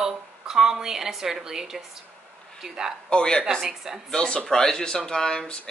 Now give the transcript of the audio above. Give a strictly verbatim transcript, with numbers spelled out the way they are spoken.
Calmly and assertively, just do that. Oh yeah, that makes sense. They'll surprise you sometimes.